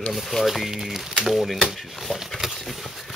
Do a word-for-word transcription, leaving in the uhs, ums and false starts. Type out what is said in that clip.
On a Friday morning, which is quite classic.